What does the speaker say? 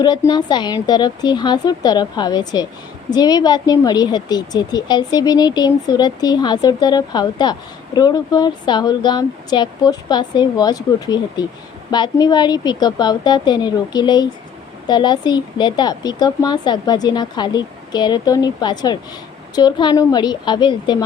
સુરતના સાયણ તરફથી હાંસોટ તરફ આવે છે જેવી બાતમી મળી હતી. જેથી એલસીબીની ટીમ સુરતથી હાંસોટ તરફ આવતા રોડ ઉપર સાહોલ ગામ ચેકપોસ્ટ પાસે વોચ ગોઠવી હતી. બાતમીવાળી પિકઅપ આવતા તેને રોકી લઈ તલાશી લેતા પિકઅપમાં શાકભાજીના ખાલી કેરેટોની પાછળ ચોરખાનું મળી આવેલ. તેમાં.